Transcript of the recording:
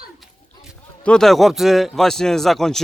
Tutaj chłopcy właśnie zakończyli.